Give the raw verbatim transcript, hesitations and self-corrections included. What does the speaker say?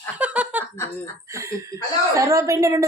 సర్వపిండి రెండు.